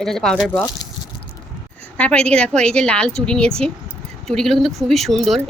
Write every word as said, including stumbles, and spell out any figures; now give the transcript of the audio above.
এটা হচ্ছে powder box. তারপর এদিকে দেখো এই যে লাল চুড়ি নিয়েছি, চুড়িগুলো কিন্তু খুবই সুন্দর।